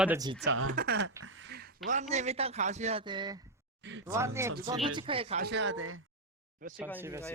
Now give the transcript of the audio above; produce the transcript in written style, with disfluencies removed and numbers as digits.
진짜. 루아님 일단 가셔야 돼. 루아님 이건 솔직하게 가셔야 돼. 몇 시간인가요?